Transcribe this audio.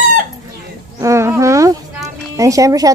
And syempre,